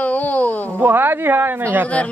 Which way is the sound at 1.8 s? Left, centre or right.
Left.